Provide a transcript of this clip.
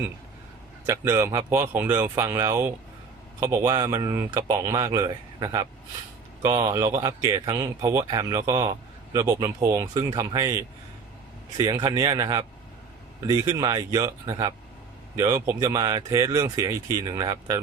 จากเดิมครับ เพราะว่าของเดิมฟังแล้ว เขาบอกว่ามันกระป๋องมากเลยนะครับ ก็เราก็อัปเกรดทั้ง power amp แล้วก็ระบบลำโพง ซึ่งทำให้ เสียงคันนี้นะครับ ดีขึ้นมาอีกเยอะนะครับ เดี๋ยวผมจะมา test เรื่องเสียงอีกทีหนึ่งนะครับแต่